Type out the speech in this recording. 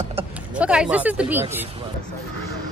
So guys, this is the beach.